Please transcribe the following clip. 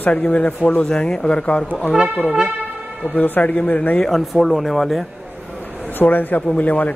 Side के mirror fold हो जाएंगे। अगर कार को अनलॉक करोगे तो फिर साइड के मिरर नहीं अनफोल्ड होने वाले हैं। 16 इंच के आपको मिलने वाले।